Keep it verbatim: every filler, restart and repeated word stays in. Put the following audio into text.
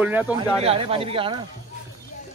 बोल रहे हैं, तुम जा रहे हैं। पानी पी के आना।